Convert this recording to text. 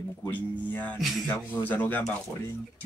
Gukulinnya nogezaako kwewoza n'ogamba nkole.